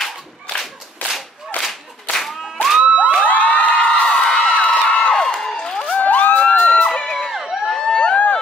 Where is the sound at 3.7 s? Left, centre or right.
Left.